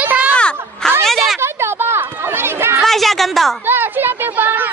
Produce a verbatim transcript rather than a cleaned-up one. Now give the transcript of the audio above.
好，你翻一下跟斗吧。翻一下跟斗。对，去那边翻。